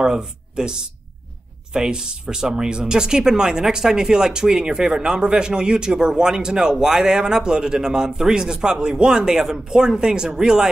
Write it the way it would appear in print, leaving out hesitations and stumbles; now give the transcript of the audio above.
Of this face for some reason. Just keep in mind, the next time you feel like tweeting your favorite non-professional YouTuber wanting to know why they haven't uploaded in a month, the reason is probably one, they have important things in real life